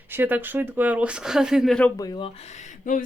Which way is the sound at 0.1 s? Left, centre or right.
Right.